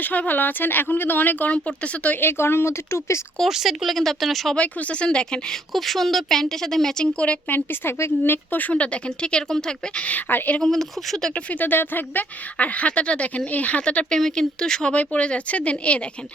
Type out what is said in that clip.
সবাই ভালো আছেন। এখন কিন্তু অনেক গরম পড়তেছে, তো এই গরমের মধ্যে two piece coat সেটগুলো কিন্তু আপনারা সবাই খুঁজতেছেন। দেখেন খুব সুন্দর প্যান্টের সাথে ম্যাচিং করে এক প্যান্ট পিস থাকবে। নেক পোর্শনটা দেখেন ঠিক এরকম থাকবে, আর এরকম কিন্তু খুব সুন্দর একটা ফিতা দেওয়া থাকবে। আর হাতাটা দেখেন, এই হাতাটা প্রেমে কিন্তু সবাই পড়ে যাচ্ছে। দেন এ দেখেন।